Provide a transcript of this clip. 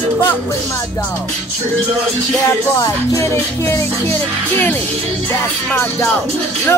Fuck with my dog. That boy, Kenny, Kenny, Kenny, Kenny. That's my dog. Look.